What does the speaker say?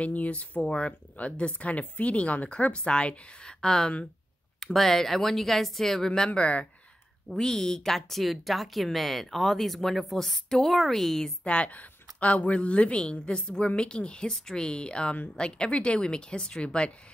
Menus for this kind of feeding on the curbside. But I want you guys to remember, we got to document all these wonderful stories that we're living. This, we're making history. Like every day we make history, but